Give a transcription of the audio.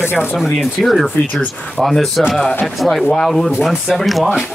Check out some of the interior features on this Xlite Wildwood 171.